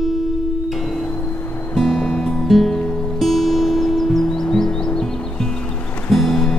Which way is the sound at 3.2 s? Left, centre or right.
Centre.